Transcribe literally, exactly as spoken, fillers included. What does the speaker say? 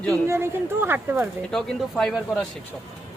তিনজনই কিন্তু হাঁটতে পারবে। এটাও কিন্তু ফাইবার করা শেক সব।